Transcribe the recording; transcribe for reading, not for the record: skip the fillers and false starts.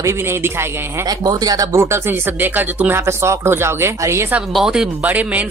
कभी भी नहीं दिखाए गए हैं। एक बहुत ही ज्यादा ब्रूटल सीन जिसे देखकर जो तुम यहाँ पे शॉक्ड हो जाओगे। और ये सब बहुत ही बड़े मेन।